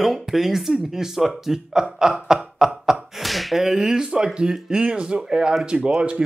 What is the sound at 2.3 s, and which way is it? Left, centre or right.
Beatboxing, centre.